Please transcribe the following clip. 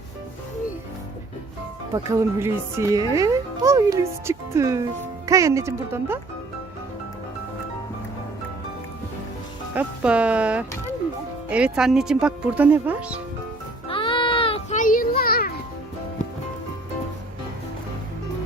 Bakalım Hulusi'ye. Oh, Hulusi çıktı. Kay anneciğim buradan da. Hoppa. Evet anneciğim, bak burada ne var? Aa, kayılar.